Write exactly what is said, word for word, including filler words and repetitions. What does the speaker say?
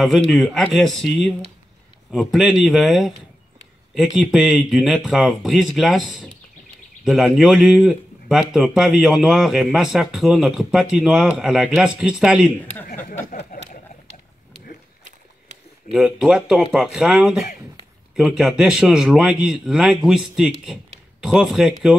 Venue agressive, en plein hiver, équipée d'une étrave brise-glace, de la gnolue, battant pavillon noir et massacrant notre patinoire à la glace cristalline. Ne doit-on pas craindre qu'en cas d'échange linguistique trop fréquent,